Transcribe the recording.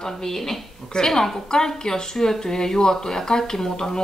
On viini. Silloin kun kaikki on syöty ja juotu ja kaikki muut on.